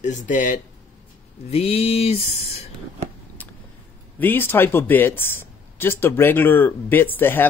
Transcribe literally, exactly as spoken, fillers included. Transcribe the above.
Is that these, these type of bits, just the regular bits that have